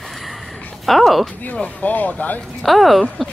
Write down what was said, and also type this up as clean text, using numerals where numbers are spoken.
Oh. You didn't even fall, die. Oh.